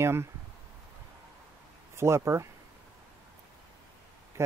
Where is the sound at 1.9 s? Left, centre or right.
Right.